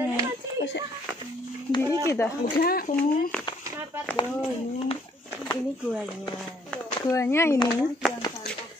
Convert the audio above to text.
Di iki ta? Enggak. Ini guanya. Guanya ini.